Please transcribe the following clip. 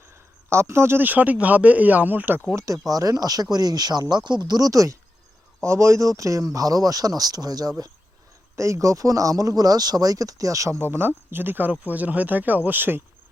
আপনারা যদি সঠিকভাবে এই আমলটা করতে পারেন, আশা করি ইনশাআল্লাহ খুব দ্রুতই অবৈধ প্রেম ভালোবাসা নষ্ট হয়ে যাবে। তো এই গোপন আমলগুলা সবাইকে তো দেওয়া সম্ভব না, যদি কারো প্রয়োজন হয়ে থাকে অবশ্যই।